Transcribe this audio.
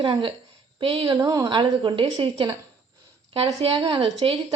பேய்களும் அழுது கொண்டே சிரித்தன. கடைசியாக அந்த செய்தி.